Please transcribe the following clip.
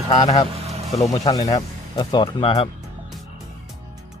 ช้าๆนะครับ slow motion เลยนะครับ แล้วสอดขึ้นมาครับ